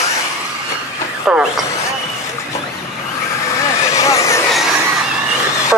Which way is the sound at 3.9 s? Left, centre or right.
Left.